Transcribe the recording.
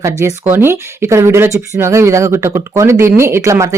Cut చేసుకొని ఇక్కడ వీడియోలో చూపిస్తున్నాగా ఈ విధంగా కుట్టుకొని దీన్ని ఇట్లా మడత.